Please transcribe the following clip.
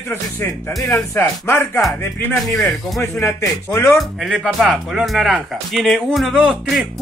60 de lanzar, marca de primer nivel, como es una Tech. Color, el de papá, color naranja. Tiene 1, 2, 3,